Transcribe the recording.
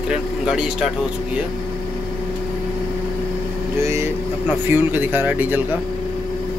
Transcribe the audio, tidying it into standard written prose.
गाड़ी स्टार्ट हो चुकी है। जो ये अपना फ्यूल का दिखा रहा है, डीजल का।